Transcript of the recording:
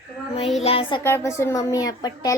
महिला सकाळपासून मम्मी ह्या पट्ट्या.